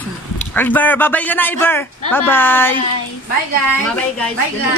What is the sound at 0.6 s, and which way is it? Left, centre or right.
A man's voice, centre.